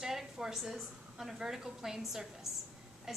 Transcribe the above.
Static forces on a vertical plane surface. As